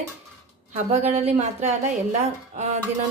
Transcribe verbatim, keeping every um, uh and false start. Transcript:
ಹಬ್ಬಗಳಲ್ಲಿ ಮಾತ್ರ ಅಲ್ಲ, ಎಲ್ಲ ದಿನ.